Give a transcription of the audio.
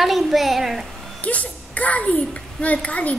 Caliber. ¿Qué es el Calib? No, el Calib.